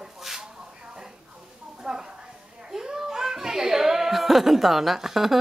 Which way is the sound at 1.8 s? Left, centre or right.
Centre.